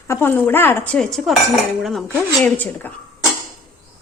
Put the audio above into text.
അപ്പോൾ ഒന്നും കൂടെ അടച്ചു വെച്ച് കുറച്ച് നേരം കൂടെ നമുക്ക് വേവിച്ചെടുക്കാം.